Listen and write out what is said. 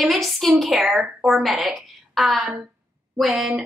Image Skincare Ormedic. When